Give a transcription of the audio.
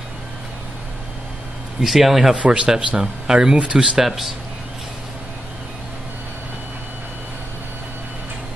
You see, I only have 4 steps now. I removed 2 steps.